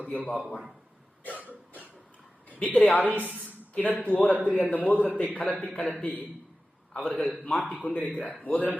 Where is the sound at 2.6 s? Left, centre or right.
Left.